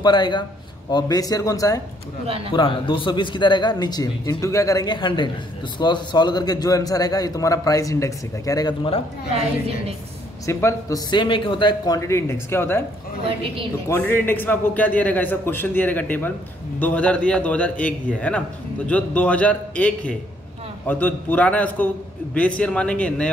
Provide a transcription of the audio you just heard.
ऊपर आएगा और बेस ईयर कौन सा है? पुराना। पुराना। 220 किधर रहेगा? नीचे। इंटू क्या करेंगे? 100। तो उसको सॉल्व करके जो आंसर आएगा ये तुम्हारा प्राइस इंडेक्स रहेगा। क्या रहेगा तुम्हारा? Price index. Simple. तो सेम एक होता है क्वांटिटी इंडेक्स। क्या होता है? क्वांटिटी। तो क्वांटिटी इंडेक्स में आपको क्या दिया रहेगा? ऐसा क्वेश्चन दिया रहेगा, टेबल 2000 दिया, 2001 दिया है ना। तो जो 2001 है और जो पुराना है उसको बेस ईयर मानेंगे, नए।